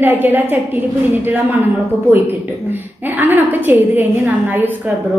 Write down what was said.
ഉണ്ടാക്കിയാൽ ആ ചട്ടിയിൽ പിഴിഞ്ഞിട്ടുള്ള മണങ്ങളൊക്കെ പോയി കിട്ടും. അങ്ങനെയൊക്കെ ചെയ്ത് കഴിഞ്ഞ് നന്നായി സ്ക്രബ്ബർ.